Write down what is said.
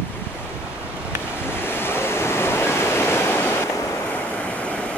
(no speech)